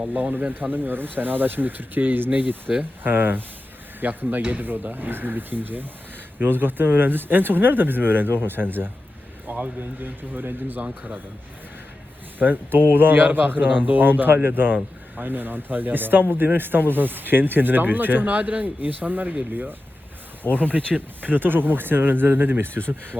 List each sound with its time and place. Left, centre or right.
0.0 s speech: right
9.5 s speech: right
10.8 s a man's voice: right
12.4 s speech: right
20.4 s speech: right